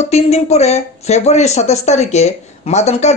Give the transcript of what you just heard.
3 দিন পরে ফেব্রুয়ারির 27 তারিখে মাদানকার।